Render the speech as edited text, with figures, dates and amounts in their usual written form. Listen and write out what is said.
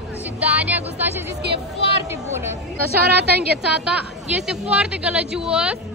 Și Dani a gustat și a zis că e foarte bună. Așa arată înghețata, este foarte gălăgios.